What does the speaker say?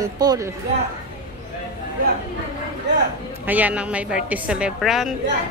Pool. Ayan ang may birthday celebrant.